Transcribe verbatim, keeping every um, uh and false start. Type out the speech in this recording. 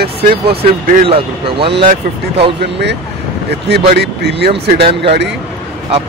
सिर्फ और सिर्फ डेढ़ लाख रुपए, one lakh fifty thousand में इतनी बड़ी प्रीमियम सेडान गाड़ी।